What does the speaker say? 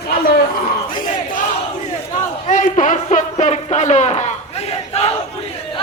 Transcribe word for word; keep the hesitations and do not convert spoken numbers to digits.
কালো হাত, এই ধর্ষকদের কালো হাত।